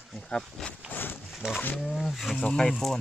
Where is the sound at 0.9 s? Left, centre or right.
Left.